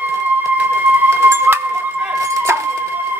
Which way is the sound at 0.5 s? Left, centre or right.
Right.